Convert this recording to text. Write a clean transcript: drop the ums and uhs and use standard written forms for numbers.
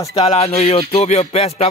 Está lá no YouTube, eu peço para